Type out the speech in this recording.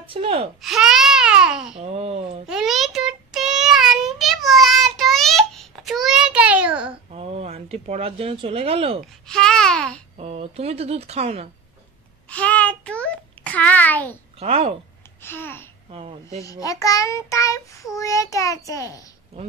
ছিল? হ্যাঁ। ও। আমি তুতে আন্টি পড়াতই চলে গেল। ও, আন্টি পড়ার জন্য চলে গেল? হ্যাঁ। ও, তুমি তো দুধ খাও না? হ্যাঁ, দুধ খাই। খাও? হ্যাঁ। ও, দেখবো। এখানটায় ফুলে গেছে।